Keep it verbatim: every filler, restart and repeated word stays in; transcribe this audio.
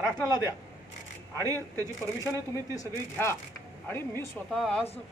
महाराष्ट्राला द्या आणि त्याची परमिशन आहे, तुम्ही ती सगळी घ्या. आणि मी स्वतः आज.